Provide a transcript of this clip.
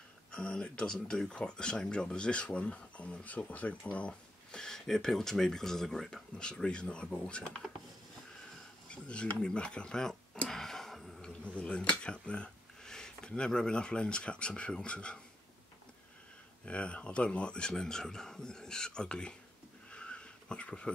And it doesn't do quite the same job as this one. I sort of think, well, it appealed to me because of the grip. That's the reason that I bought it. So zoom me back up out. There's another lens cap there. You can never have enough lens caps and filters. Yeah, I don't like this lens hood. It's ugly. Much prefer